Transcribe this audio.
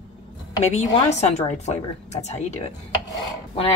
Maybe you want a sun-dried flavor. That's how you do it. When I